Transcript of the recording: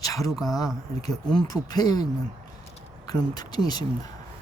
자루가 이렇게 움푹 패여 있는 그런 특징이 있습니다.